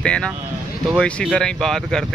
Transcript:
हैं ना, तो वो इसी तरह ही बात करते।